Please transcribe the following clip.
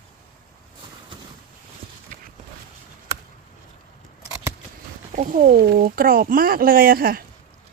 โอ้โห กรอบมากเลยอะค่ะ